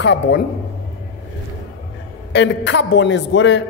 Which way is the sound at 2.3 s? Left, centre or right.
Left.